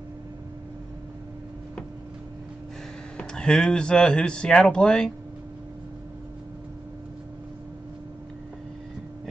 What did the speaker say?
Who's Seattle play?